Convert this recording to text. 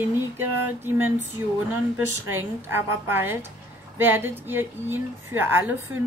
Wenige Dimensionen beschränkt, aber bald werdet ihr ihn für alle fünf.